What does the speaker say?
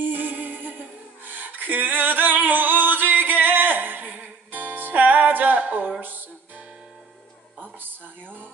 그대 무지개를 찾아올 순 없어요.